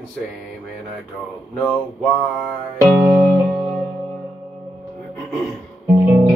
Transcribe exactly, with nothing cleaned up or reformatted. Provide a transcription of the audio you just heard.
Same, and I don't know why.